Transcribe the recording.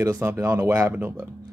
Or something. I don't know what happened to him, but.